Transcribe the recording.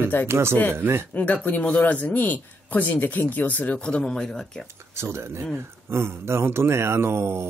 めたいって言って、そうだよね。学校に戻らずに個人で研究をする子供もいるわけよ。そうだよね。うん。だから本当ね、